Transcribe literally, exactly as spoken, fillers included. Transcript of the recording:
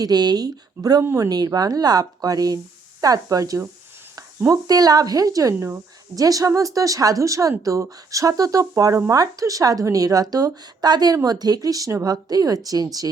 চিরেই ব্রহ্মনির্বাণ লাভ করেন। তাৎপর্য, মুক্তি লাভের জন্য যে সমস্ত সাধু সন্ত সতত পরমার্থ সাধনে রত, তাদের মধ্যে কৃষ্ণ ভক্তই হচ্ছেন।